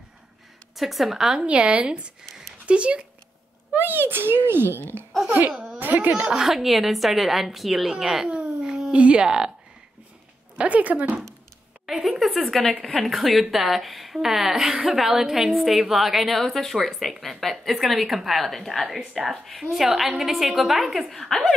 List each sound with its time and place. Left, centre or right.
0.7 s a woman's voice: centre
1.4 s a woman's voice: right
3.7 s a child's voice: right
5.8 s speech: right
6.1 s a woman's voice: centre
8.3 s dog: right
8.9 s a woman's voice: right
10.6 s speech: right
11.8 s a woman's voice: centre
21.1 s speech: centre